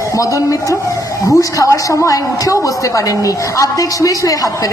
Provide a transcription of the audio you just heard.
মদন মিত্র ঘুষ খাওয়ার সময় উঠেও বসতে পারেননি, অর্ধেক শুয়ে শুয়ে হাত পেতে।